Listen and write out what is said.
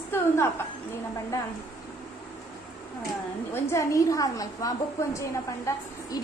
ಉಂದು ಅಪ್ಪ ಏನ ಪಂಡ ಒಂಜ ನೀರು ಹಾಳು ಮಲ್ಪುವ, ಬೊಕ್ಕೊಂಜ ಏನ ಪಂಡ.